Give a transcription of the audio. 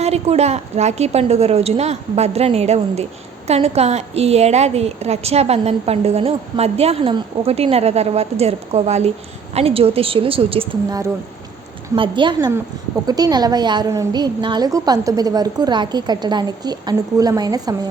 కూడా రాఖీ పండుగ రోజున భద్ర నీడ ఉంది. కనుక ఈ ఏడాది రక్షాబంధన్ పండుగను మధ్యాహ్నం 1:30 తర్వాత జరుపుకోవాలి అని జ్యోతిష్యులు సూచిస్తున్నారు. మధ్యాహ్నం 1:46 నుండి 4:19 వరకు రాఖీ కట్టడానికి అనుకూలమైన సమయం.